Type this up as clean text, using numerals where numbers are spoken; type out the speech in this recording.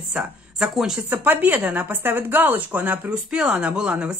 Закончится победа, она поставит галочку, она преуспела, она была на высоте.